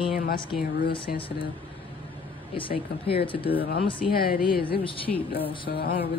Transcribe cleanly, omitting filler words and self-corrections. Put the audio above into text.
My skin real sensitive. It say compared to Dove. I'm gonna see how it is. It was cheap though, so I don't really.